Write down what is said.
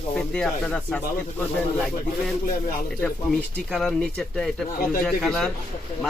পেতে আপনারা সাবস্ক্রাইব করবেন, লাইক দিবেন। এটা মিষ্টি কালার, নিচেরটা এটা ফিরোজা কালার।